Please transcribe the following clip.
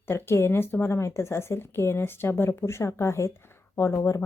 तर KNS तुम्हाला माहीतच असेल, KNSच्या भरपूर शाखा आहेत ऑल ओव्हर.